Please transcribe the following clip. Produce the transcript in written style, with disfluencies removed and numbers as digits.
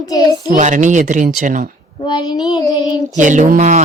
వారిని ఎదిరించెను. వారిని ఎదిరించి. ఎలుమా.